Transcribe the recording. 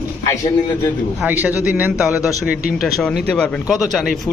আইসা নিলে দিয়ে দিব। আইসা যদি নেন তাহলে দর্শক এই ডিমটা সহ নিতে পারবেন। কত চান এই ফুল?